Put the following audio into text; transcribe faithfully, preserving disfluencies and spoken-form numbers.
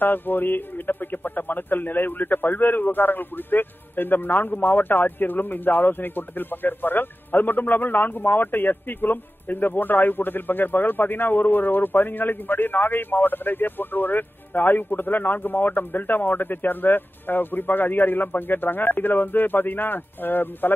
கோரி விண்ணப்பிக்கப்பட்ட மனுக்கள் நிலை உள்ளிட்ட பல்வேறு விவகாரங்கள் குறித்து இந்த நான்கு மாவட்ட ஆட்சியர்களும் இந்த ஆலோசனை கூட்டத்தில் பங்கேற்பார்கள். அது மட்டும் இல்லாமல் நான்கு மாவட்ட எஸ்பிக்களும் இந்த போன்ற ஆய்வுக் கூட்டத்தில் பங்கேற்பார்கள். பாத்தீங்கன்னா ஒரு ஒரு ஒரு பதினைஞ்சு நாளைக்கு முன்னாடி நாகை மாவட்டத்தில் இதே போன்ற ஒரு ஆய்வுக் கூட்டத்தில் நான்கு மாவட்டம் டெல்டா மாவட்டத்தைச் சேர்ந்த குறிப்பாக அதிகாரிகள் எல்லாம் பங்கேற்றாங்க. இதுல வந்து பாத்தீங்கன்னா தலைமை